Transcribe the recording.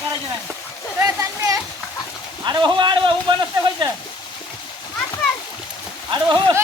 करायचे नाही. आडवं हो, आडवं उभं नसतं व्हायचं. आडवं हो.